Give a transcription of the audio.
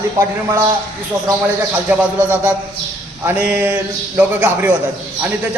पाटीलमळा विश्वासराव मळ्याच्या खालच्या बाजूला जातात आणि लोक घाबरी होतात आणि त्याच्या.